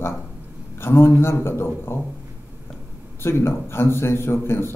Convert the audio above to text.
が可能になるかどうかを次の感染症検査。